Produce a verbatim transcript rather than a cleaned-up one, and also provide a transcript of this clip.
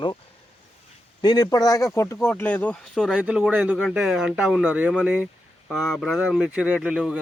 నేను ఇప్పటిదాకా కొట్టుకోవట్లేదు. సో రైతులు కూడా ఎందుకంటే అంటా ఉన్నారు ఏమని, బ్రదర్ మిర్చి రేట్లు లేవు.